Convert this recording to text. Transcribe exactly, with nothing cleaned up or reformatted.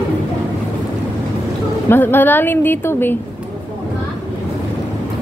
Mas malalim dito, be.